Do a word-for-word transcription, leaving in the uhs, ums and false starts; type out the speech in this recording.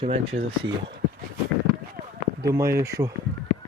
Менше засіяв. Думаю, що.